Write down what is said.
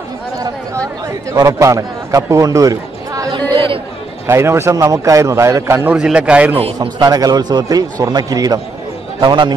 ഉറപ്പാണ്. കപ്പ് കൊണ്ടുവരും. കഴിഞ്ഞ വർഷം നമുക്കായിരുന്നു, അതായത് കണ്ണൂർ ജില്ലക്കായിരുന്നു സംസ്ഥാന കലോത്സവത്തിൽ സ്വർണ്ണ കിരീടം. തവണ.